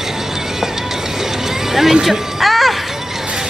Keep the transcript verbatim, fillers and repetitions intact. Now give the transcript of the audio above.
I'm enjoying. Ah!